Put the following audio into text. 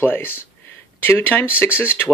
Place. 2 times 6 is 12.